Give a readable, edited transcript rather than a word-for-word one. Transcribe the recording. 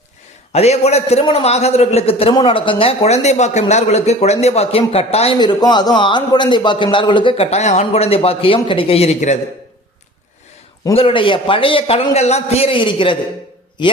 அதே போல திருமணம் ஆகாதவர்களுக்கு திருமணம் நடக்குங்க. குழந்தை பாக்கியம் இல்லாதவர்களுக்கு குழந்தை பாக்கியம் கட்டாயம் இருக்கும். அதுவும் ஆண் குழந்தை பாக்கியம் இல்லாதவர்களுக்கு கட்டாயம் ஆண் குழந்தை பாக்கியம் கிடைக்க இருக்கிறது. உங்களுடைய பழைய கடன்கள்லாம் தீர இருக்கிறது.